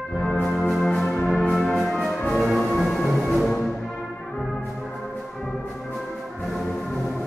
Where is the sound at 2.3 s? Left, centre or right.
Centre.